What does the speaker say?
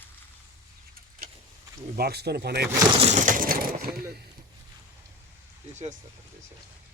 బాక్స్తో పని అయిపోయింది. తీసేస్తారు, తీసేస్తారు.